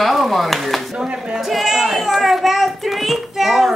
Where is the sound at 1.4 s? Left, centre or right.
Centre.